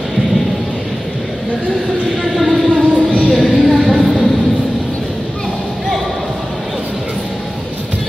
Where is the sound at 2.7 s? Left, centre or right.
Right.